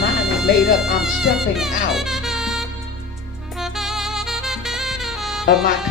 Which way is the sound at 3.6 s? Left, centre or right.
Centre.